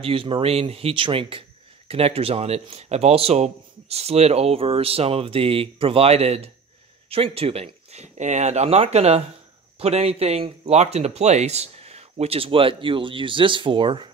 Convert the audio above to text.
I've used marine Heatshrink connectors on it. I've also slid over some of the provided shrink tubing. And I'm not going to put anything locked into place, which is what you'll use this for.